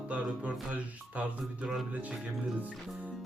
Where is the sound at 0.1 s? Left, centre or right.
Right.